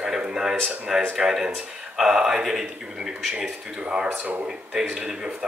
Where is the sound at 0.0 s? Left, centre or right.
Centre.